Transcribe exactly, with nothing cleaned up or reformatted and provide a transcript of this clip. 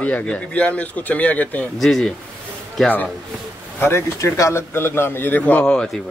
दिया गया है। बिहार में इसको चमिया कहते हैं। जी जी, क्या बात। हर एक स्टेट का अलग अलग नाम है। ये देखो, बहुत ही।